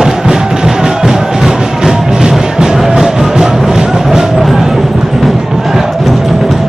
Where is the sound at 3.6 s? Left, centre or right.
Centre.